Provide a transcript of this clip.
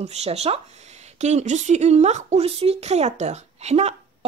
في الشاشة. كاين je suis une marque ou je suis créateur. حنا.